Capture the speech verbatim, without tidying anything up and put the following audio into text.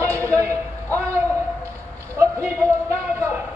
Of the people of Gaza.